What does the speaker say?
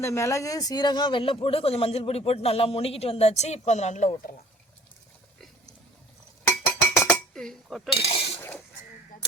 இந்த மிளகு, சீரகம், வெள்ளைப்பூடு, கொஞ்சம் மஞ்சள் பொடி போட்டு நல்லா முணுக்கிட்டு வந்தாச்சு. இப்போ அந்த நல்லா விட்டுறலாம். கொட்டு.